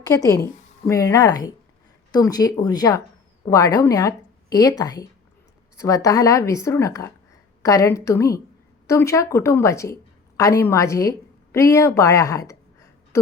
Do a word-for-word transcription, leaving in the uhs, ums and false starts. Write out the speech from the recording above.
शक्यतेने मिळणार आहे. तुमची ऊर्जा वाढवण्यात येत आहे. स्वतःला विसरू नका, कारण तुम्ही तुमच्या कुटुंबाचे आणि माझे प्रिय बाळ आहात.